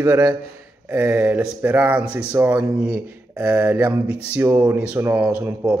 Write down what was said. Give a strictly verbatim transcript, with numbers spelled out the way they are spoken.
Eh, le speranze, i sogni, eh, le ambizioni sono, sono un po'